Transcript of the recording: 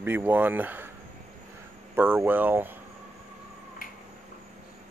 B1 Burwell.